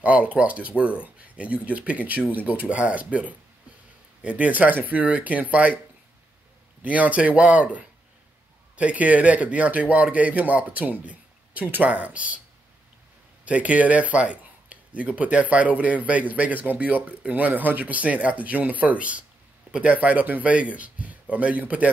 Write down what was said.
All across this world. And you can just pick and choose and go to the highest bidder. And then Tyson Fury can fight Deontay Wilder. Take care of that, because Deontay Wilder gave him opportunity 2 times. Take care of that fight. You can put that fight over there in Vegas. Vegas is going to be up and running 100% after June the 1st. Put that fight up in Vegas. Or maybe you can put that